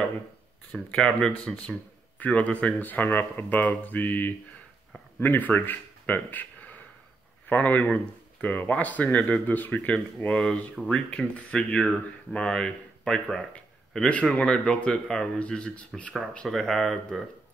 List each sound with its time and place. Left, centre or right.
0.7 s speech: centre
10.2 s speech: centre
16.4 s speech: centre